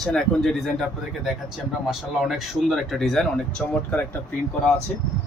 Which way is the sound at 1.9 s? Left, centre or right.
Centre.